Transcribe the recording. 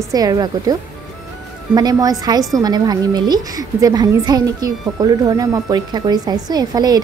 আৰু আগতেও মানে মই চাইছোঁ, মানে ভাঙি মেলি যে ভাঙি যায় নেকি, সকলো ধৰণে মই পৰীক্ষা কৰি চাইছোঁ। এইফালে।